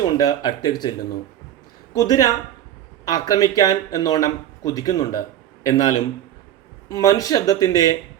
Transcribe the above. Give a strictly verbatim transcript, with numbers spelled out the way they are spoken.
കൊണ്ട് അടുത്തേക്ക് ചെല്ലുന്നു. കുതിര ആക്രമിക്കാൻ എന്നോണം കുതിക്കുന്നുണ്ട്. എന്നാലും മനുഷ്യശബ്ദത്തിന്റെ.